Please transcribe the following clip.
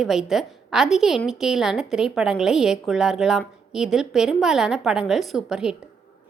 வைத்து அதிக எண்ணிக்கையிலான திரைப்படங்களை இயக்கியுள்ளார்களாம். இதில் பெரும்பாலான படங்கள் சூப்பர் ஹிட்.